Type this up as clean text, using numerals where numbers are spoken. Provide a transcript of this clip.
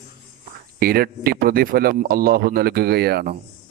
ഇരട്ടി പ്രതിഫലം അള്ളാഹു നൽകുകയാണ്.